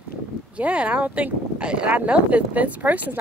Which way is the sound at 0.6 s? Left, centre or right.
Centre.